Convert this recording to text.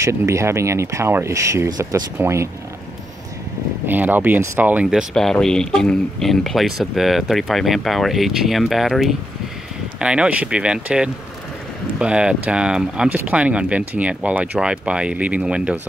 Shouldn't be having any power issues at this point. And I'll be installing this battery in place of the 35 amp hour AGM battery. And I know it should be vented, but I'm just planning on venting it while I drive by leaving the windows